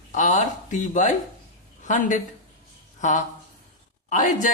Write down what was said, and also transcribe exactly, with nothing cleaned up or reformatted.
R T by hundred. হ্যাঁ, আয়ের।